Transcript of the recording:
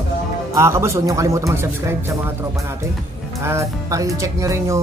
Kabos, huwag niyo kalimutan mag-subscribe sa mga tropa natin. At paki-check nyo rin yung